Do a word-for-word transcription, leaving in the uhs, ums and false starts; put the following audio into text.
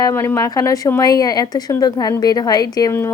মানে মাখানোর সময় এত সুন্দর ঘ্রাণ বের হয় যে।